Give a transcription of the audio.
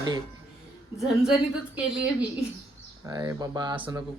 झणझणीतच केली आहे मी. अरे बाबा, असं नको.